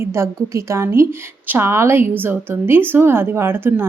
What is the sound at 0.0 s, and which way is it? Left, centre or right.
A woman's voice, right.